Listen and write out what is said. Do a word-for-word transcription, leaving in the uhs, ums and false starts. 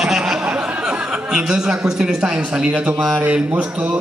Y entonces la cuestión está en salir a tomar el mosto.